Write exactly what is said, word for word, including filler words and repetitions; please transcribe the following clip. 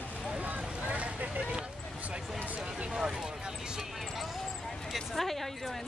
Hi, how you doing?